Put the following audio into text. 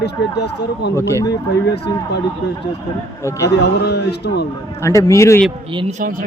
Participate చేస్తారు, కొంతమంది 5 years నుంచి పార్టిసిపేట్ చేస్తారు. అది ఎవరు ఇష్టం వాళ్ళు. అంటే మీరు ఎన్ని సంవత్సరాలు?